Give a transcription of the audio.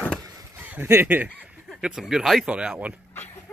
Got some good height on that one.